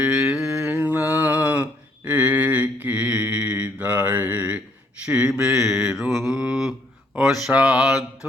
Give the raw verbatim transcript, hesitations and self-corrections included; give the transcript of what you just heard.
না, এ কি দায় শিবের অসাধ্য।